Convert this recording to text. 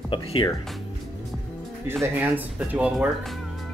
Up here. These are the hands that do all the work.